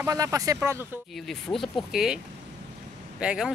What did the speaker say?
Trabalhar para ser produtor de fruta, porque pegar um